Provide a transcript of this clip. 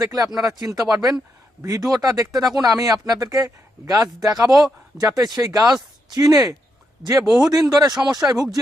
দেখলে আপনারা চিনতে পারবেন। ভিডিওটা দেখতে থাকুন, আমি আপনাদেরকে গাছ দেখাবো যাতে সেই গাছ চিনে যে বহুদিন ধরে সমস্যায় ভুগছে।